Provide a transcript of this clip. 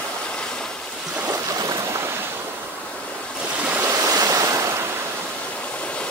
(no speech)